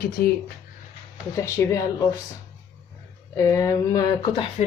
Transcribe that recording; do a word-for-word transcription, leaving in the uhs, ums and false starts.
كتير وتحشي بيها القرص. آم، قطع.